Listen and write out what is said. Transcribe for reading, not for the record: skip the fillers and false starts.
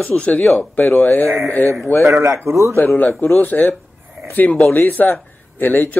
Sucedió, pero la cruz simboliza el hecho.